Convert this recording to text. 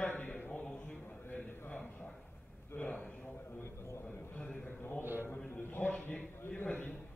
Également, donc ceux qu'on appelle les frères Jacques de la région de Montpellier, très exactement de la commune de Troches qui est voisine.